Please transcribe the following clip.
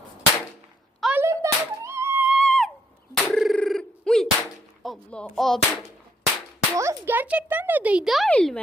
Alem. Uy. Allah abi. Boğaz gerçekten de değdi elime.